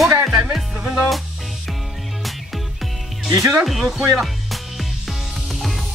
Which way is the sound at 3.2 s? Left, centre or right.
Centre.